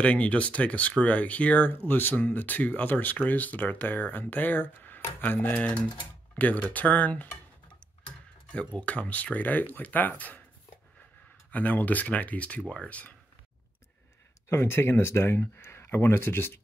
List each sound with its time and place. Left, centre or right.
0.0 s speech: left
8.5 s speech: left
11.5 s speech: left
14.5 s speech: left